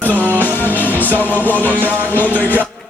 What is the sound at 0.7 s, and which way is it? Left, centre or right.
Music, left.